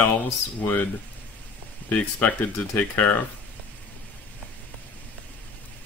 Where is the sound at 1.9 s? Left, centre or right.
Left.